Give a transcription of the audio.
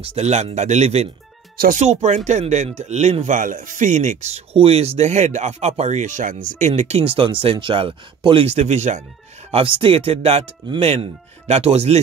The land of the living. So Superintendent Linval Phoenix, who is the head of operations in the Kingston Central Police Division, have stated that men that was